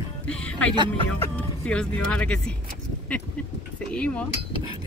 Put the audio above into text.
Ay, Dios mío. Dios mío, ojalá que sí. Seguimos.